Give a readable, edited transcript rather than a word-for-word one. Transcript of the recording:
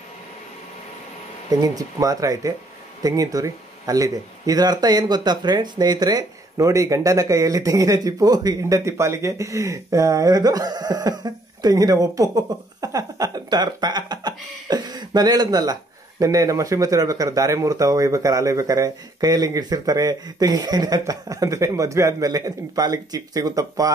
ತೆಂಗಿನ ಚಿಪ್ಪು ಮಾತ್ರ ಐತೆ, ತೆಂಗಿನ ತುರಿ ಅಲ್ಲಿದೆ. ಇದರ ಅರ್ಥ ಏನು ಗೊತ್ತಾ ಫ್ರೆಂಡ್ಸ್, ಸ್ನೇಹಿತರೆ? ನೋಡಿ, ಗಂಡನ ಕೈಯಲ್ಲಿ ತೆಂಗಿನ ಚಿಪ್ಪು, ಹೆಂಡತಿ ಪಾಲಿಗೆ ಯಾವುದು ತೆಂಗಿನ ಒಪ್ಪು ಅಂತ ಅರ್ಥ. ನಾನು ಹೇಳದ್ನಲ್ಲ ನಿನ್ನೆ ನಮ್ಮ ಶ್ರೀಮತಿ ಹೇಳ್ಬೇಕಾದ್ರೆ ದಾರೆ ಮುಹೂರ್ತ ಒಯ್ಬೇಕಾರೆ ಅಲ್ಲಿ ಒಯ್ಬೇಕಾರೆ ಕೈಯಲ್ಲಿ ಹಿಂಗೆ ಇಡ್ಸಿರ್ತಾರೆ ತೆಂಗಿನಕಾಯಿ ಅಂತ. ಅಂದ್ರೆ ಮದ್ವೆ ಆದ್ಮೇಲೆ ನಿನ್ ಪಾಲಿಗೆ ಚಿಪ್ಪು ಸಿಗುತ್ತಪ್ಪ.